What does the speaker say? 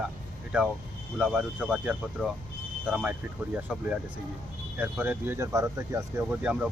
এটাও গোলাবারুদ সব হাতিয়ারপত্র তারা মারপিট করিয়া সব লইয়া গেছে গিয়ে। এরপরে 2012 থেকে আজকে অবধি আমরা।